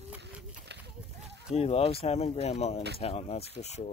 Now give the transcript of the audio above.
He loves having Grandma in town, that's for sure.